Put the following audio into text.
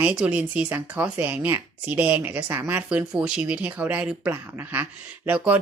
จุลินทรีย์สังเคราะห์แสงเนี่ยสีแดงเนี่ยจะสามารถฟื้นฟูชีวิตให้เขาได้หรือเปล่านะคะ แล้วก็